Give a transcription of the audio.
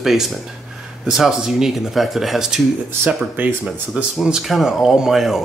Basement. This house is unique in the fact that it has two separate basements, so this one's kind of all my own.